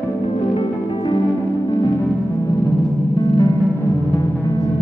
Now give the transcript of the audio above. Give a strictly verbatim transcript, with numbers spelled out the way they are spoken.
(no speech)